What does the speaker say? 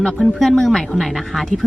ำหรับเพื่อนๆมือใหม่คนไหนนะคะ ที่เพิ่ง